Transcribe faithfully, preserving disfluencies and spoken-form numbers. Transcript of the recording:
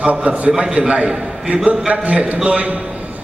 Học tập dưới mái trường này, tiếp bước các thế hệ chúng tôi.